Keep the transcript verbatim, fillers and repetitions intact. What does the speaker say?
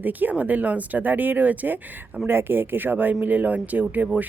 দেখি আমাদের লঞ্চটা দাঁড়িয়ে রয়েছে। আমরা একে একে সবাই মিলে লঞ্চে উঠে বসে।